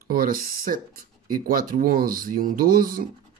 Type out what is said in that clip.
Ora, 7 e 4, 11 e 1, 12.